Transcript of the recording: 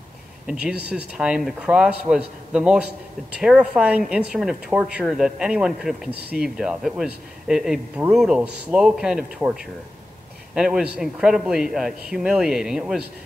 In Jesus' time, the cross was the most terrifying instrument of torture that anyone could have conceived of. It was a brutal, slow kind of torture. And it was incredibly humiliating. It was